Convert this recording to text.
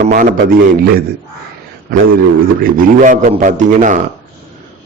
பதிகம் இல்லை இது. ஆனால் இதனுடைய விரிவாக்கம் பார்த்தீங்கன்னா